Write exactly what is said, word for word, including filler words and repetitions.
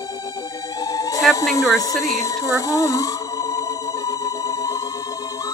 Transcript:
It's happening to our city, to our home.